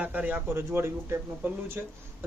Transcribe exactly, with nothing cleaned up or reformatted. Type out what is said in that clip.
આકારી આખો રજવાડી લુક ટાઈપનો પલ્લુ છે.